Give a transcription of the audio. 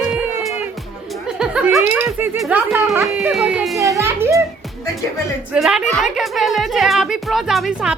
ছি, ছি, ছি, ছি, রাজা হাঁটতে বসেছে, রানী দেখে ফেলেছে। রানী দেখে ফেলেছে। আমি প্রজা, আমি।